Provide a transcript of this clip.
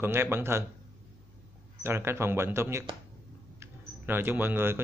Cưỡng ép bản thân. Đó là cách phòng bệnh tốt nhất. Rồi chúc mọi người có.